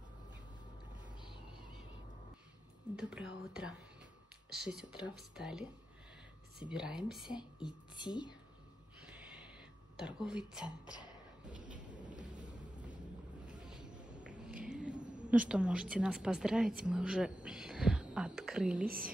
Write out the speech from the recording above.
Доброе утро. 6 утра встали. Собираемся идти в торговый центр. Ну что, можете нас поздравить, мы уже открылись.